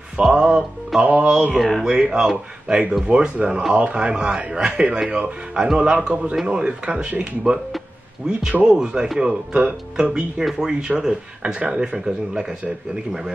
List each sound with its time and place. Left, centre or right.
0.2 s speech: centre
1.0 s music: right
1.3 s speech: centre
1.6 s speech: centre
1.9 s speech: centre